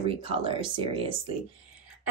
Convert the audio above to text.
Every color, seriously.